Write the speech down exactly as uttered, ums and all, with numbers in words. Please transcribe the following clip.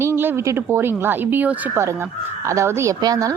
நீங்களே விட்டுட்டு போகிறீங்களா? இப்படி யோசிச்சு பாருங்கள். அதாவது எப்போயா இருந்தாலும்.